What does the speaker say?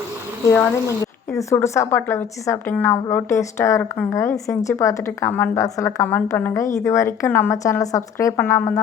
இதை வந்து நீங்கள் இது சுடு சாப்பாட்டில் வச்சு சாப்பிட்டிங்கன்னா அவ்வளோ டேஸ்ட்டாக இருக்குங்க. செஞ்சு பார்த்துட்டு கமெண்ட் பாக்ஸில் கமெண்ட் பண்ணுங்கள். இது வரைக்கும் நம்ம சேனலை சப்ஸ்கிரைப் பண்ணாமல் தான்.